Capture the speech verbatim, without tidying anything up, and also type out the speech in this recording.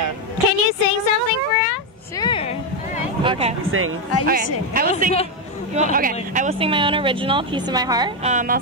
Can you sing something for us? Sure. Okay. Sing. Okay. I will sing. You want, okay. I will sing my own original, Piece of My Heart. Um, I'll